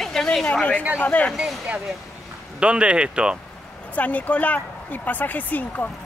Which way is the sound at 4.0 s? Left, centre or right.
Left.